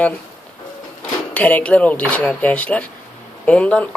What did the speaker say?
Terekler olduğu için arkadaşlar ondan.